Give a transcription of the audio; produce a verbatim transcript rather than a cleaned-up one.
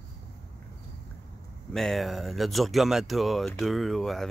Mais euh, le Durgomata deux là,